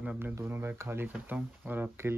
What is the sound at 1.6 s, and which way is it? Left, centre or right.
Speech, right.